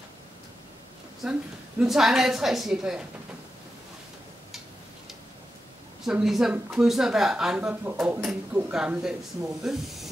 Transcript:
Sådan. Nu tegner jeg tre cirkler her, som ligesom krydser hver andre på ordentlig god gammeldags måde.